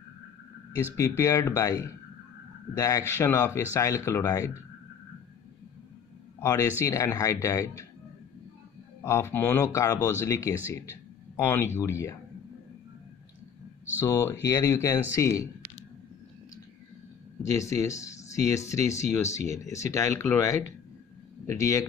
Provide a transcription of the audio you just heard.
Is prepared by the action of acyl chloride or acid anhydride of monocarboxylic acid on urea. So here you can see this is CH3COCl, acetyl chloride react.